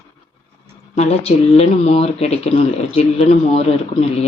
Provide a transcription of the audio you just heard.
நல்லா ஜில்லுன்னு மோர் கிடைக்கணும் இல்லையா? ஜில்லுன்னு மோர் இருக்கணும் இல்லையா?